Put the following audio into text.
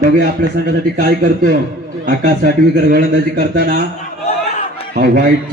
बघूया आपल्या संघासाठी काय करतो आकाश साटवीकर गोलंदाजी करताना. हा वाईट.